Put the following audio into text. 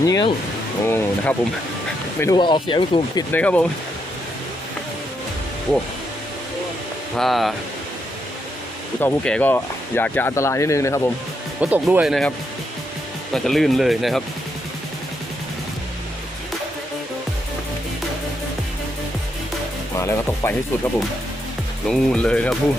เยื้องโอ้นะครับผม ไม่รู้ว่าออกเสียงถูกผิดนะครับผม โอ้ ถ้า ผู้เฒ่าผู้แก่ก็อยากจะอันตรายนิดนึงนะครับผมฝนตกด้วยนะครับ น่าจะลื่นเลยนะครับ มาแล้วก็ต้องไปให้สุดครับผม นู่นเลยนะครับผู้